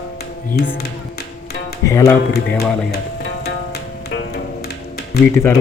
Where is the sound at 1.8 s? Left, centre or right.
Centre.